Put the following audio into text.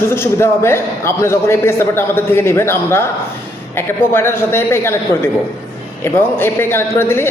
সুযোগ সুবিধা হবে, আপনি যখন এপিআই সার্ভারটা আমাদের থেকে নেবেন, আমরা একটা প্রোভাইডারের সাথে এপিআই কানেক্ট করে দেবো এবং এপিআই কানেক্ট করে দিলে।